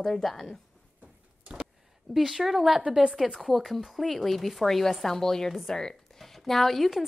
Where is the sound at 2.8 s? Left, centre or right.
Right.